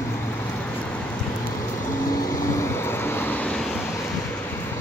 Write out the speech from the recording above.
(no speech)